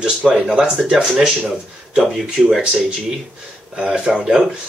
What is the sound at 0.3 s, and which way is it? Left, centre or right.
Mantra, centre.